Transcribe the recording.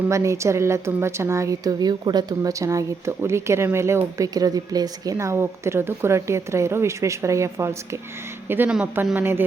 ತುಂಬ ನೇಚರ್ ಎಲ್ಲ ತುಂಬ ಚೆನ್ನಾಗಿತ್ತು, ವ್ಯೂ ಕೂಡ ತುಂಬ ಚೆನ್ನಾಗಿತ್ತು. ಹುಲಿಕೆರೆ ಮೇಲೆ ಹೋಗ್ಬೇಕಿರೋದು ಈ ಪ್ಲೇಸ್ಗೆ. ನಾವು ಹೋಗ್ತಿರೋದು ಕುರಟ್ಟಿ ಹತ್ರ ಇರೋ ವಿಶ್ವೇಶ್ವರಯ್ಯ ಫಾಲ್ಸ್ಗೆ. ಇದು ನಮ್ಮ ಅಪ್ಪನ ಮನೆ.